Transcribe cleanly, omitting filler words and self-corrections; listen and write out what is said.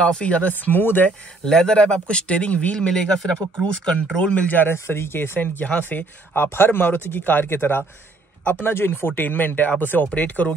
काफ़ी ज़्यादा स्मूथ है। लेदर रैप आपको स्टीयरिंग व्हील मिलेगा, फिर आपको क्रूज कंट्रोल मिल जा रहा है इस तरीके से। एंड यहाँ से आप हर मारुति की कार की तरह अपना जो इंफोटेनमेंट है आप उसे ऑपरेट करोगे।